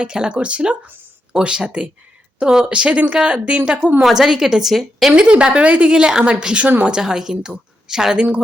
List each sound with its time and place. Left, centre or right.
0.0 s a woman's voice: centre
4.0 s a woman's voice: centre
5.1 s a woman's voice: right